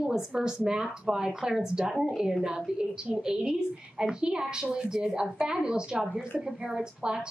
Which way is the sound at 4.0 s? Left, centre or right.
Right.